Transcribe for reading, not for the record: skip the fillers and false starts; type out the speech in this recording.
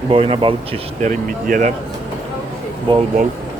Boyuna balık çeşitleri, midyeler bol bol.